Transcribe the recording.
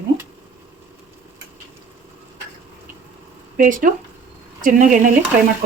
Paste ಚೆನ್ನಾಗಿ ಎಣ್ಣೆಯಲ್ಲಿ fry ಮಾಡ್ಕೊ.